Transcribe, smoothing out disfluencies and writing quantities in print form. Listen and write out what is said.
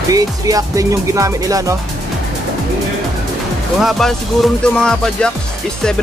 PH React din yung ginamit nila, no? Yung haba siguro nito mga padjaks is 7.